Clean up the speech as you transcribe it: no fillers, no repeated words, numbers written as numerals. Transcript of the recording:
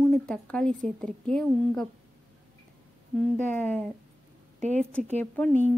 3 தக்காளி சேர்த்துருக்கேன். உங்கள் டேஸ்ட்டுக்கேற்ப நீங்கள்.